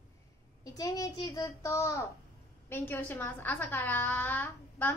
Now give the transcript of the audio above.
一日ずっと勉強します。朝から晩。